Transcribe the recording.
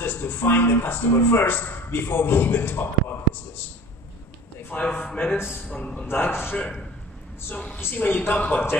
To find the customer first before we even talk about business. 5 minutes on that. Sure. So you see, when you talk about